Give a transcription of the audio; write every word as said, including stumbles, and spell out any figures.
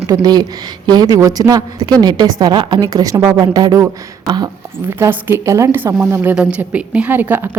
ఉంటుంది. ఏది వచ్చినా అందుకే నెట్టేస్తారా అని కృష్ణబాబు అంటాడు. ఆ వికాస్కి ఎలాంటి సంబంధం లేదని చెప్పి నిహారిక అక్కడ.